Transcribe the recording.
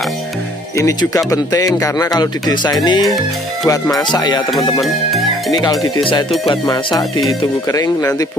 Ini juga penting karena kalau di desa ini buat masak ya teman-teman. Ini kalau di desa itu buat masak, ditunggu kering nanti.